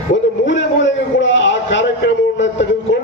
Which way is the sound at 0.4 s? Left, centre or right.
Left.